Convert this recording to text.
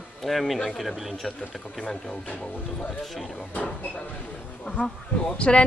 Nem, mindenkire bilincset tettek, aki mentőautóban volt, azokat is így van. Aha. És a